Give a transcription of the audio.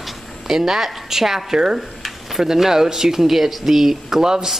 In that chapter, for the notes, you can get the glove